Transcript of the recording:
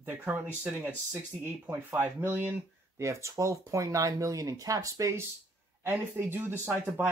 They're currently sitting at $68.5 million. They have $12.9 million in cap space. And if they do decide to buy